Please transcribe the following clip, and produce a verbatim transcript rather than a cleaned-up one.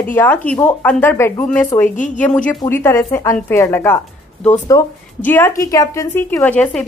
दिया कि वो अंदर बेडरूम में सोएगी, ये मुझे पूरी तरह से अनफेयर लगा। दोस्तों, जिया की कैप्टनसी की वजह से।